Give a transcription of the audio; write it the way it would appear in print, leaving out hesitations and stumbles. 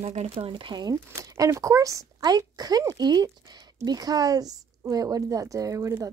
Not gonna feel any pain. And of course, I couldn't eat because, wait, what did that do? What did that